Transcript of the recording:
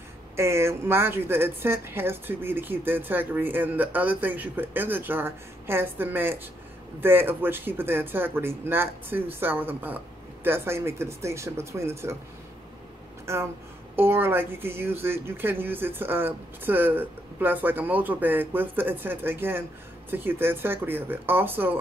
And mind you, the intent has to be to keep the integrity, and the other things you put in the jar has to match that of which keeping the integrity, not to sour them up. That's how you make the distinction between the two. Or like you can use it to bless like a mojo bag with the intent again to keep the integrity of it. Also,